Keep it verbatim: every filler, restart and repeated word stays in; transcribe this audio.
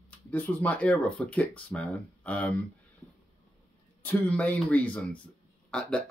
This was my era for kicks, man. Um, two main reasons. At the